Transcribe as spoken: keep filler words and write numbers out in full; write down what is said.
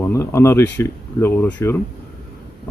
Ana işiyle uğraşıyorum.